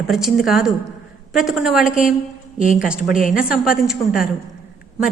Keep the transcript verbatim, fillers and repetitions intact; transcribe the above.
ఏర్పరిచింది కాదు. బ్రతుకున్న వాళ్ళకేం, ఏం కష్టపడి అయినా సంపాదించుకుంటారు. మరి.